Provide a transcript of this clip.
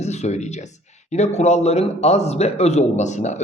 Söyleyeceğiz. Yine kuralların az ve öz olmasına.